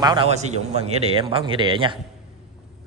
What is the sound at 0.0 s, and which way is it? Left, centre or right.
A man's voice, centre.